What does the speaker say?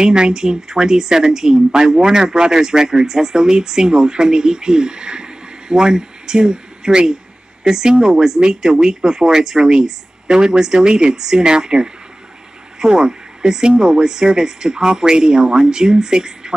May 19, 2017 by Warner Brothers Records as the lead single from the EP. 1, 2, 3. The single was leaked a week before its release, though it was deleted soon after. 4. The single was serviced to pop radio on June 6,